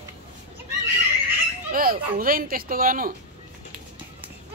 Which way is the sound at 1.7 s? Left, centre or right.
Right.